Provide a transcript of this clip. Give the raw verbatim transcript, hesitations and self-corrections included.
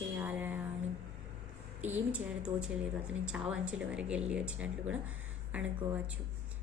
చేయాలని ఏమి చేయాలో తోచలేదు. అతని చావు అంచుల వరకు వెళ్ళి వచ్చినట్లు కూడా అనుకోవచ్చు.